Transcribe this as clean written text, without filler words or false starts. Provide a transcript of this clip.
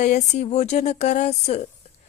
तैसी भोजन करा.